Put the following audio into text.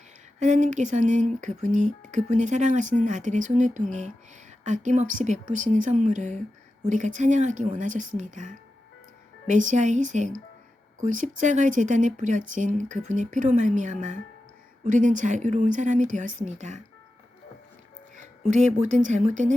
하나님께서는 그분의 사랑하시는 아들의 손을 통해 아낌없이 베푸시는 선물을 우리가 찬양하기 원하셨습니다. 메시아의 희생, 곧 십자가의 제단에 뿌려진 그분의 피로 말미암아 우리는 자유로운 사람이 되었습니다. 우리의 모든 잘못된